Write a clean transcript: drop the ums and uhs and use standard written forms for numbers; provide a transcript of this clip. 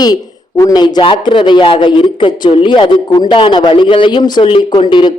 உன்னை ஜாக்கிரதையாக இருக்கச் சொல்லி அதுக்குண்டான வழிகளையும் சொல்லிக் கொண்டிருக்கும்.